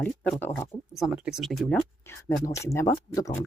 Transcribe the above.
Таро та Оракул. З вами тут, як завжди, Юля. Мирного всім неба, добро вам.